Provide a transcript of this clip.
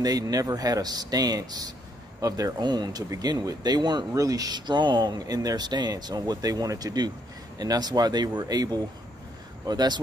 They never had a stance of their own to begin with. They weren't really strong in their stance on what they wanted to do. And that's why they were able, or that's